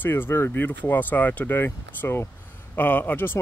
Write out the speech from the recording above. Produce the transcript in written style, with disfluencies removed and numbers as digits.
See, it's very beautiful outside today. So I just want